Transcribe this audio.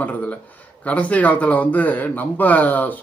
பண்ணுறதில்ல. கடைசி காலத்தில் வந்து நம்ம.